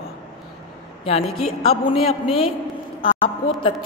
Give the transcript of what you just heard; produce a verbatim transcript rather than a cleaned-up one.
यानी कि अब उन्हें अपने आप को।